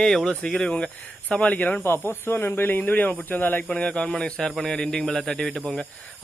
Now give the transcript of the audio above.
எவ்வளோ சீக்கிரம் இவங்க சமாளிக்கிறாங்கன்னு பார்ப்போம். ஸோ நண்பர்களே, இந்த வீடியோ பிடிச்சிருந்தா லைக் பண்ணுங்கள், கமெண்ட் பண்ணுங்கள், ஷேர் பண்ணுங்கள், டிண்டிங் பெல்லை தட்டி விட்டு போங்க.